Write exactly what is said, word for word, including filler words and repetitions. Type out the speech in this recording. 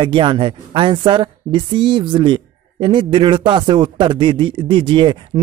ज्ञान है। आंसर डिसीवली यानी दृढ़ता से उत्तर दी, दी, दीजिए।